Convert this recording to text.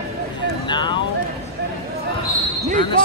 Now,